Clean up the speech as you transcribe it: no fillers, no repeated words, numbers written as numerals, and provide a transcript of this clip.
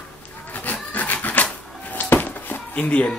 In the end.